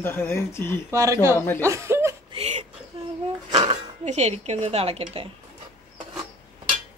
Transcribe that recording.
വറകോ? ശരിക്കൊന്ന് തിളക്കട്ടെ.